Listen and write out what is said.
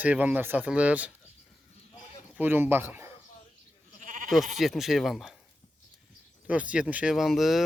Heyvanlar satılır. Buyurun baxın. 470 heyvandır. 470 heyvandır.